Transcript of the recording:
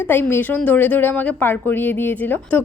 তাই মেশন ধরে ধরে আমাকে পার করিয়ে দিয়েছিল। তো।